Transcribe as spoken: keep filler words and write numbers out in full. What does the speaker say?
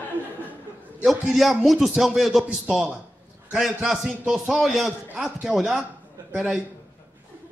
Eu queria muito ser um vendedor pistola. O cara entrar assim, tô só olhando. Ah, tu quer olhar? Peraí.